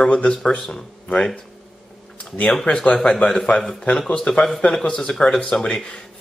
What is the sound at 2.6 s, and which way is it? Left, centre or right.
Speech, left.